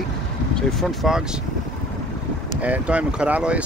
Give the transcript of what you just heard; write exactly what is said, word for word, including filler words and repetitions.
So front fogs, uh, diamond cut alloys.